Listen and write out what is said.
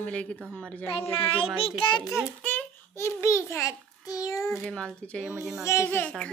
मिलेगी तो हम मर जाएंगे। मुझे मालती चाहिए, मुझे मालती चाहिए, मुझे मालती से शादी।